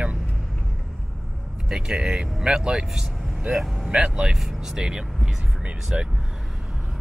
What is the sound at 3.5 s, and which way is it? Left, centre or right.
Speech, centre.